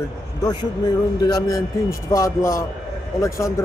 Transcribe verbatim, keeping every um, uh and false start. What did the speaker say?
Do siódmej rundy ja miałem pięć dwa dla Aleksandra.